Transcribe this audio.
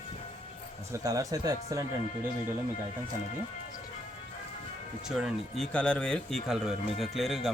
అసలు కలర్స్ అయితే ఎక్సలెంట్ అండి. టుడే వీడియోలో మీకు ఐటమ్స్ అనేది ఇది చూడండి. ఈ కలర్ వేరు, ఈ కలర్ వేరు, మీకు క్లియర్గా.